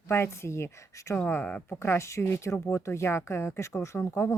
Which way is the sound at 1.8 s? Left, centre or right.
Left.